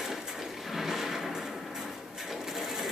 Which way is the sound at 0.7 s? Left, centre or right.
Centre.